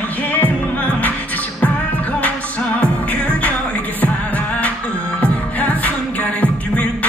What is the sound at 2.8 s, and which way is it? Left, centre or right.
Music, left.